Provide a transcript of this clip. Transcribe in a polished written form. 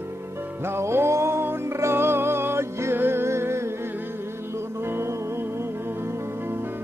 La honra y el honor.